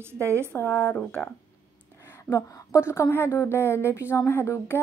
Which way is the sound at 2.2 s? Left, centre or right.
Left.